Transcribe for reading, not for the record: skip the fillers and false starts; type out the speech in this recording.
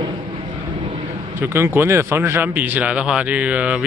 就跟国内的房车展比起来的话，这个。